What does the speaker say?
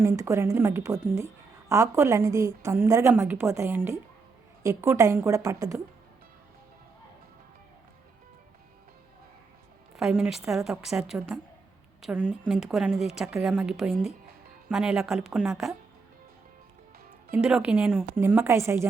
మెంతికూర అనేది మగ్గిపోతుంది. ఆకుకూరలు అనేది తొందరగా మగ్గిపోతాయండి, ఎక్కువ టైం కూడా పట్టదు. 5 మినిట్స్ తర్వాత ఒకసారి చూద్దాం. చూడండి, మెంతికూర అనేది చక్కగా మగ్గిపోయింది. మనం ఇలా కలుపుకున్నాక ఇందులోకి నేను నిమ్మకాయ సైజు.